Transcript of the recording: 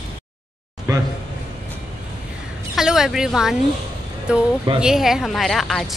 बस। Hello everyone, तो ये है हमारा आज।